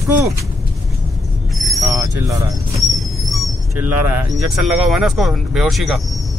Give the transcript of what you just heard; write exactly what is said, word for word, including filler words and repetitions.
को हाँ चिल्ला रहा है, चिल्ला रहा है। इंजेक्शन लगा हुआ है ना उसको बेहोशी का।